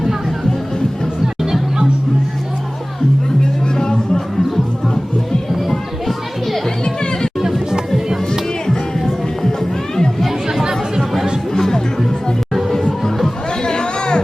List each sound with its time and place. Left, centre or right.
1.4 s music: centre
3.8 s music: left
5.5 s music: centre
6.8 s music: left
9.4 s music: centre
10.2 s chatter: centre
13.6 s a sound: left